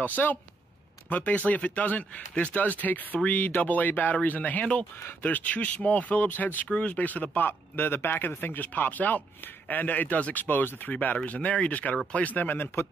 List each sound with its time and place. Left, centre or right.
0.0 s speech: left